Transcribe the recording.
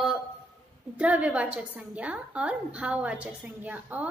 द्रव्यवाचक संज्ञा और भाववाचक संज्ञा। और